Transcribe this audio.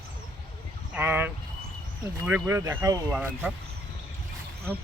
আর ঘুরে ঘুরে দেখাবো বাগানটা।